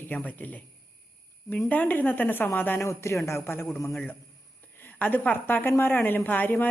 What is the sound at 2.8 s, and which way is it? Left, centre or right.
Speech, left.